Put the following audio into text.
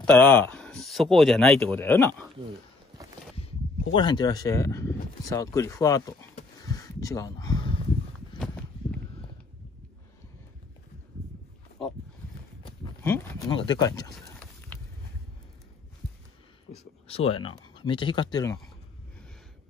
ったら、そこじゃないってことやよな。うん。ここら辺照らして、さっくりふわっと。違うな。あ。ん？なんかでかいんじゃん、それ。そうやな。めっちゃ光ってるな。